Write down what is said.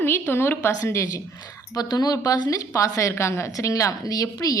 Me 90%. அப்போ 90% pass ஆகிருக்காங்க. சரிங்களா? இது எப்படி?